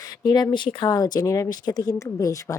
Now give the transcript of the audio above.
নিরামিষই খাওয়া হচ্ছে, নিরামিষ খেতে কিন্তু বেশ ভালো।